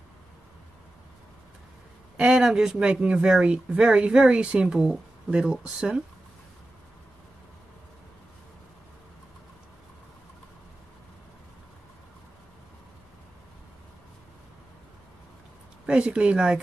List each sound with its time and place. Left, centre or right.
2.1 s speech: centre
15.9 s speech: centre